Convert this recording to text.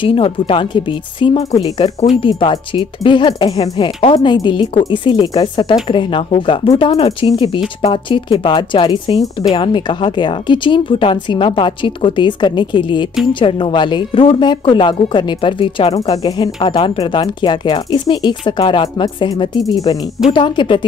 चीन और भूटान के बीच सीमा को लेकर कोई भी बातचीत बेहद अहम है और नई दिल्ली को इसे लेकर सतर्क रहना होगा। भूटान और चीन के बीच बातचीत के बाद जारी संयुक्त बयान में कहा गया कि चीन भूटान सीमा बातचीत को तेज करने के लिए 3 चरणों वाले रोड मैप को लागू करने पर विचारों का गहन आदान प्रदान किया गया। इसमें एक सकारात्मक सहमति भी बनी। भूटान के